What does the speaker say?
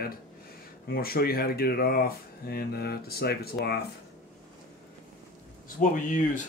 I'm going to show you how to get it off and to save its life. This is what we use.